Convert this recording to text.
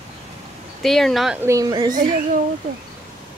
They are not lemurs.